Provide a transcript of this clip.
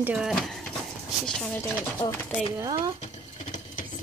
Do it. She's trying to do it. Oh, there you are.